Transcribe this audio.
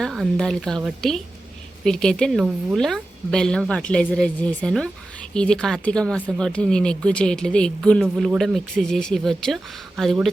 అందాలి కాబట్టి వీటికైతే నువ్వుల బెల్లం ఫర్టిలైజర్ చేశాను. ఇది కార్తీక మాసం కాబట్టి నేను ఎగ్గు చేయట్లేదు. ఎగ్గు నువ్వులు కూడా మిక్సీ చేసి ఇవ్వచ్చు, అది కూడా.